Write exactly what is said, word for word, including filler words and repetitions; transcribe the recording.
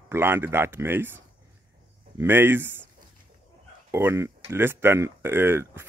Plant that maize. Maize on less than uh,